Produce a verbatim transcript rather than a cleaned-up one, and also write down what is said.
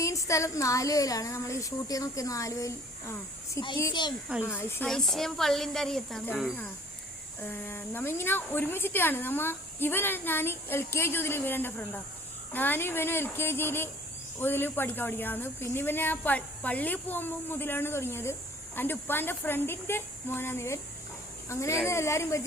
Main സ്ഥലം നാലുവേലാണ്. നമ്മൾ ഈ ഷൂട്ട് ചെയ്യുന്നൊക്കെ നാലുവേൽ ആ city. I C M പള്ളിന്റെ അരികത്താണ്. ആ. ഏഹ് നമ്മിങ്ങനെ ഒരുമിച്ചിട്ടാണ്. നമ്മ ഇവൻ ഞാൻ L K G മുതൽ ഇവൻ എന്റെ ഫ്രണ്ടാണ്. ഞാൻ ഇവനെ എൽ കെ ജിയിൽ മുതൽ പഠിക്കാൻ പഠിക്കാണ്. പിന്നെ ഇവനെ ആ പ- പള്ളിയിൽ പോകുമ്പോൾ മുതലാണ് തുടങ്ങിയത്. എന്റെ ഉപ്പാന്റെ ഫ്രണ്ടിന്റെ മോനാണ് ഇവൻ. അങ്ങനെയാണ് എല്ലാവരും.